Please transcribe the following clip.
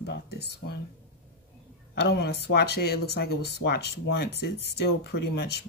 About this one. I don't want to swatch it. It looks like it was swatched once. It's still pretty much